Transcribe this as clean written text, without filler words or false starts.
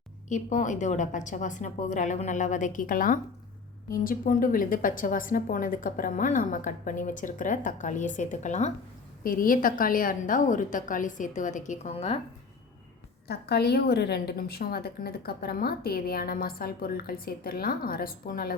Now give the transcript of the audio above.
இப்போ இதோட பச்சை வாசனை போகிற அளவு நல்லா வதக்கிக்கலாம். இஞ்சி பூண்டு விழுது பச்சை வாசனை போனதுக்கப்புறமா நாம் கட் பண்ணி வச்சுருக்கிற தக்காளியை சேர்த்துக்கலாம். பெரிய தக்காளியாக இருந்தால் ஒரு தக்காளி சேர்த்து வதக்கிக்கோங்க. தக்காளியை ஒரு 2 நிமிஷம் வதக்குனதுக்கப்புறமா தேவையான மசால் பொருட்கள் சேர்த்துடலாம். அரை ஸ்பூன் அளவு.